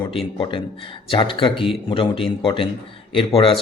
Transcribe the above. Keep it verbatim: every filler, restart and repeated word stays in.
Important. ঝাটকা কি, মোটামুটি important. এরপরে আছে।